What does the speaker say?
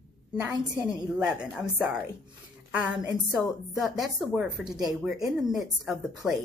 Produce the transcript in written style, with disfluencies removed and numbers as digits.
9, 10, and 11. I'm sorry. And so that's the word for today. We're in the midst of the plague.